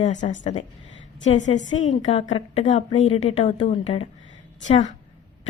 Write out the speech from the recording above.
చేసేస్తుంది. చేసేసి ఇంకా కరెక్ట్గా అప్పుడే ఇరిటేట్ అవుతూ ఉంటాడు. ఛా.